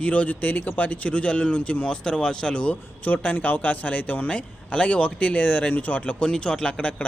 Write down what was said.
ఈరోజు తేలికపాటి చిరుజల్లుల నుంచి మోస్తరు వర్షాలు చూడటానికి అవకాశాలు అయితే ఉన్నాయి. అలాగే ఒకటి లేదా రెండు చోట్ల, కొన్ని చోట్ల అక్కడక్కడ.